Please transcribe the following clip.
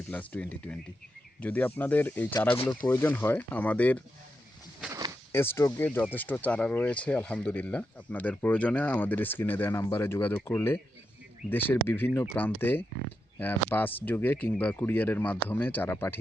Plus 2020। যদি আপনাদের এই চারাগুলোর প্রয়োজন হয়, আমাদের স্টকে যথেষ্ট চারা রয়েছে আলহামদুলিল্লাহ। আপনাদের প্রয়োজনে আমাদের স্ক্রিনে দেওয়া নাম্বারে যোগাযোগ করলে দেশের বিভিন্ন প্রান্তে বাস যোগে কিংবা কুরিয়ারের মাধ্যমে চারা পাঠিয়ে।